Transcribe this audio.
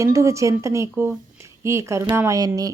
ఎందుకు చింత నీకు? ఈ కరుణామయుణ్ణి.